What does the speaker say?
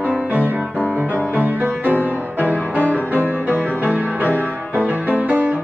(no speech)